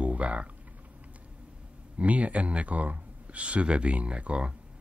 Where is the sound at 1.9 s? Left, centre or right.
Right.